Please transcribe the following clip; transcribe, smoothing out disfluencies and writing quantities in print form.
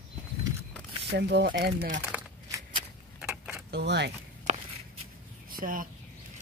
Symbol and the light. So.